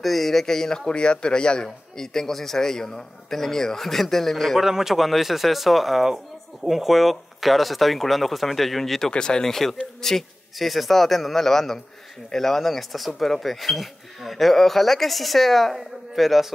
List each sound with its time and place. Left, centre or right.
0.0 s a man's voice: centre
4.6 s speech: centre
9.1 s speech: centre